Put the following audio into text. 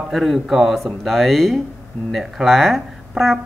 ឬក៏សម្ដី អ្នកខ្លះប្រាប់។